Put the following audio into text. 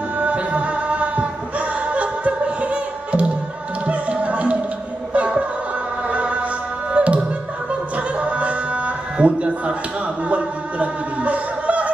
พะยะค่ะ เจ้าพี่ ได้โปรด ได้โปรดเมตตาของฉัน กูจะสับหน้ามึงว่าหญิงกระกินี